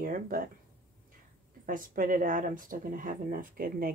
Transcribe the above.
But if I spread it out, I'm still going to have enough good